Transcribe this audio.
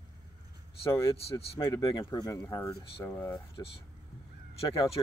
So it's made a big improvement in the herd. So just check out your